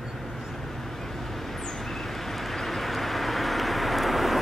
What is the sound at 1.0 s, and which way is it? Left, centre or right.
Vehicle, centre.